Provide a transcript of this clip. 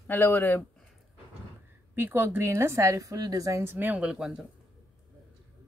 நல்ல ஒரு பீகாக் க்ரீனில் சாரீ ஃபுல் டிசைன்ஸுமே உங்களுக்கு வந்துடும்.